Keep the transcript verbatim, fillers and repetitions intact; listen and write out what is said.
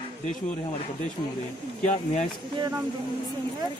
देश में हो रहे हैं, हमारे प्रदेश में हो रहे हैं, क्या न्याय? मेरा नाम रोहिणी सिंह है।